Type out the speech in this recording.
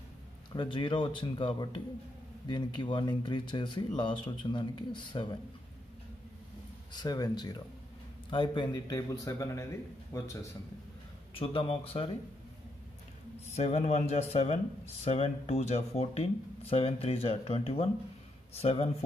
ఇక్కడ 0 వచ్చింది కాబట్టి దీనికి 1 ఇంక్రీజ్ చేసి లాస్ట్ వచ్చిన దానికి 7 7 0 అయిపోయింది. టేబుల్ 7 అనేది వచ్చేసింది. చూద్దాం ఒకసారి. 7 1 జా 7, 7 2 జా 14, 7 3 జా 21, 7.